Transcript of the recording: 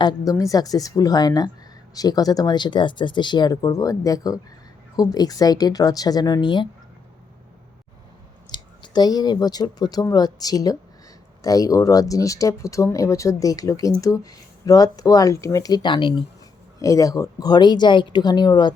একদমই সাকসেসফুল হয় না, সে কথা তোমাদের সাথে আস্তে আস্তে শেয়ার করব। দেখো খুব এক্সাইটেড রথ সাজানো নিয়ে। তাই এর এবছর প্রথম রথ ছিল, তাই ও রথ জিনিসটা প্রথম এবছর দেখলো, কিন্তু রথ ও আলটিমেটলি টানেনি। এই দেখো ঘরেই যা একটুখানি ও রথ।